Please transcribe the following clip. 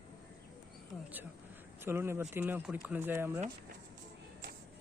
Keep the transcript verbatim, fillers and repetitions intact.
আচ্ছা, চলুন এবার তিন নম্বর পরীক্ষণে যাই আমরা।